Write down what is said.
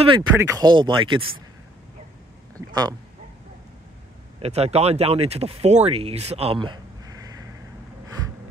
Been pretty cold, like it's gone down into the 40s.